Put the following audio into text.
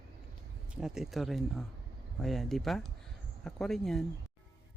At ito rin, oh. Ayan, di ba? Ako rin yan.